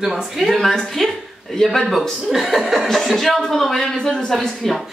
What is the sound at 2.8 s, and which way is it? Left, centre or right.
A woman's voice, centre.